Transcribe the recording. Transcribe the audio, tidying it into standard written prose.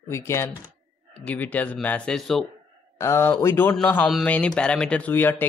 We can give it as message. So we don't know how many parameters we are taking.